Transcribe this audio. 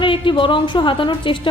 একটি বড় অংশ হাতানোর চেষ্টা।